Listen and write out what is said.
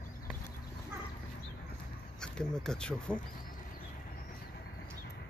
كما كتشوفوا.